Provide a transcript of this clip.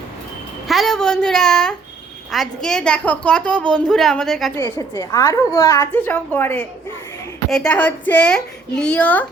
Hello বন্ধুরা, আজকে দেখো কত বন্ধুরা আমাদের কাছে এসেছে, আরও আছে সব ঘরে। এটা হচ্ছে লিও।